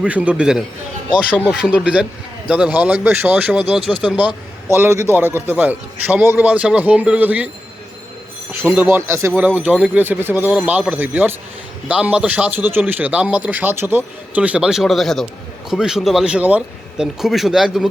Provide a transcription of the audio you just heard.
খুবই সুন্দর ডিজাইনের, অসম্ভব সুন্দর ডিজাইন। যাদের ভালো লাগবে সরাসরি আমার দোকান চলে আসতেন বা অনলাইনে কিন্তু অর্ডার করতে পারেন। সমগ্র বাংলাদেশে আমরা হোম ডেলিভারি থাকি। সুন্দরবন, এসএবন এবং জননী কুরিয়ার সার্ভিসের মাধ্যমে আমরা মাল পাঠিয়ে থাকি। ভিউয়ার্স, দাম মাত্র 740 টাকা, দাম মাত্র 740 টাকা। বালিশের কভারটা দেখা দাও, খুবই সুন্দর বালিশের কভার, দেন খুবই সুন্দর একদম।